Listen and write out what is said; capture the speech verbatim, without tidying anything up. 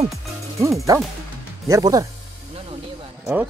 Hmm, down. Near border. No, no, near. Okay.